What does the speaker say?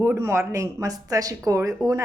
Good morning. मस्त अशी कोवळी ऊन.